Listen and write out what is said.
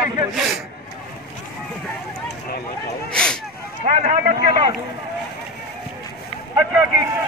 खान अहमद के बाद अच्छा की।